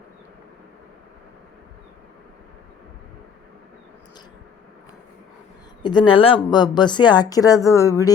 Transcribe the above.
ಇದನ್ನೆಲ್ಲ ಬಸಿ ಹಾಕಿರೋದು. ವಿಡಿಯೋ.